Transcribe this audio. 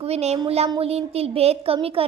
शिकविणे, मुलामुलींतील भेद कमी.